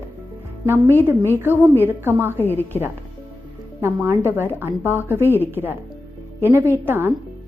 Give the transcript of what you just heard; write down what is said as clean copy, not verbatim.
நம் மீது மிகவும் இரக்கமாக இருக்கிறார். நம் ஆண்டவர் அன்பாகவே இருக்கிறார். எனவே தான்.